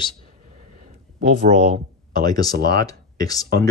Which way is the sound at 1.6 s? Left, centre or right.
Right.